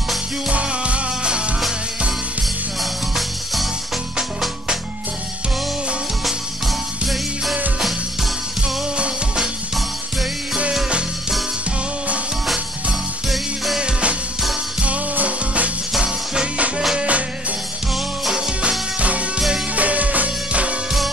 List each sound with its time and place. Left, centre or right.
0.5 s music: right
2.8 s music: centre
8.9 s music: right
13.7 s music: right
15.1 s music: right
18.9 s music: right